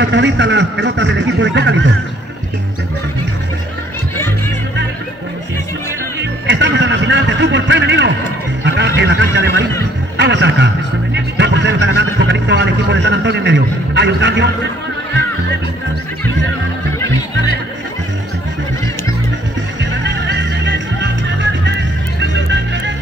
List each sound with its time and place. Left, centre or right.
0.0 s a man's voice: right
6.4 s a sound: right
8.6 s a man's voice: right
11.1 s vehicle: right
19.8 s music: right